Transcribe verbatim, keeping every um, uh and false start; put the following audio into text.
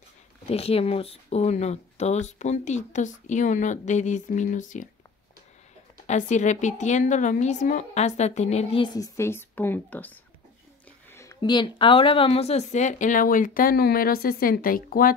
Tejemos uno, dos puntitos y uno de disminución. Así repitiendo lo mismo hasta tener dieciséis puntos. Bien, ahora vamos a hacer en la vuelta número sesenta y cuatro.